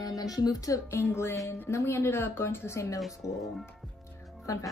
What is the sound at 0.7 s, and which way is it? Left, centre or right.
A woman's voice, left.